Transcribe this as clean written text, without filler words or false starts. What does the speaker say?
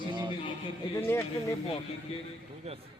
এটা নিয়ে একটা নে পর। ঠিক আছে।